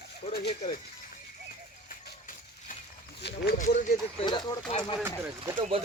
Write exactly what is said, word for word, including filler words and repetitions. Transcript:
थोडं हे करायचं. रोड करून देतात पहिला. थोडं थोडं थोडं करायचं.